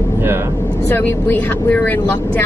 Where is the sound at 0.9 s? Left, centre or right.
Left.